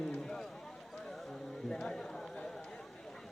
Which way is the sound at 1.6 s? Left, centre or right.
Centre.